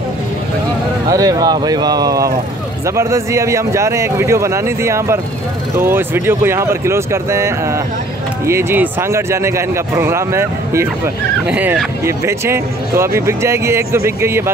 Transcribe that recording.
अरे वाह भाई वाह वाह वाह वाह, ज़बरदस्त जी। अभी हम जा रहे हैं, एक वीडियो बनानी थी यहाँ पर, तो इस वीडियो को यहाँ पर क्लोज़ करते हैं। ये जी सांगड़ जाने का इनका प्रोग्राम है, ये मैं ये बेचें तो अभी बिक जाएगी, एक तो बिक गई है।